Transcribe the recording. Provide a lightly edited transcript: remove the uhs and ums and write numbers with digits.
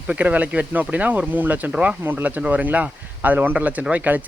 இப்போ இருக்கிற விலைக்கு வெட்டணும் அப்படின்னா ஒரு 3 லட்சம் ரூபா, 3.5 லட்சம் ரூபா வருங்களா? அதில் 1.5 லட்சம் ரூபாய் கழிச்சு.